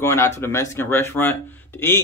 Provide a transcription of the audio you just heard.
Going out to the Mexican restaurant to eat.